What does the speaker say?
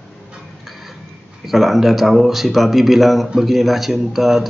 Kalau Anda tahu si babi bilang beginilah cinta.